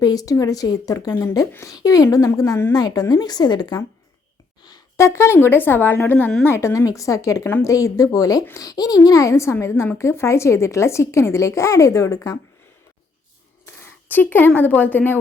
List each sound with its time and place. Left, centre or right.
0.0 s speech: left
4.9 s speech: left
6.4 s a woman's voice: left
13.7 s speech: left